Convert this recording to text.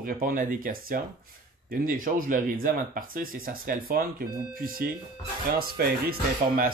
Répondre à des questions. Et une des choses que je leur ai dit avant de partir, c'est que ça serait le fun que vous puissiez transférer cette information.